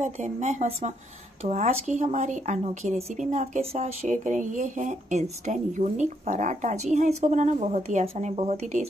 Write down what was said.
है। मैं हूं अस्मा। तो आज की हमारी अनोखी रेसिपी मैं आपके साथ शेयर करें, ये है इंस्टेंट यूनिक पराठा। जी हाँ, इसको बनाना बहुत ही आसान है, बहुत ही टेस्टी।